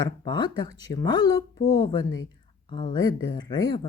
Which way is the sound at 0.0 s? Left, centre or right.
Centre.